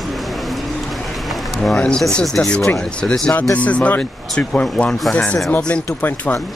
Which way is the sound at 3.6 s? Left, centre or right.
Centre.